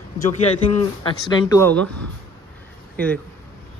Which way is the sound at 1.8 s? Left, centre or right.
Right.